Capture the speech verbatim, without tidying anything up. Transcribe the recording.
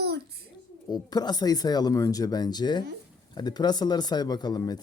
O pırasayı sayalım önce bence. Hadi pırasaları say bakalım Mete.